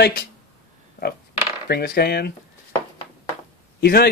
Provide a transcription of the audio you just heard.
Like, I'll bring this guy in. He's not